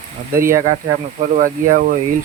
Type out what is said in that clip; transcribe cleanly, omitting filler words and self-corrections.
દરિયા કાંઠે આપણે ફરવા ગયા હોય, હિલ.